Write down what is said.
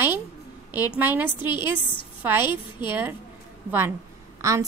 8 minus 3 is 5, here 1. Answer.